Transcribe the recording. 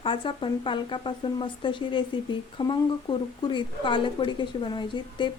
आज आपण पालकापासून मस्त अशी रेसिपी खमंग कुरकुरीत पालकवडी कशी बनवायची ते.